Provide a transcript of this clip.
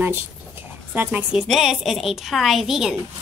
Much. So that's my excuse. This is a Thai vegan.